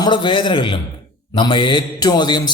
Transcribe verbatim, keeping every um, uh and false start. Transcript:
നമ്മുടെ വേദനകളിലും നമ്മെ ഏറ്റവും അധികം.